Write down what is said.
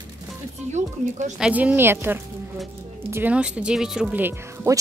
Кстати, елка, мне кажется, 1 метр. 99 рублей. Очень.